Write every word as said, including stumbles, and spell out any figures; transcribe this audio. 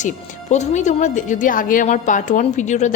প্রথমেই তোমরা যদি আগে আমার পার্ট ওয়ান ভিডিওটা।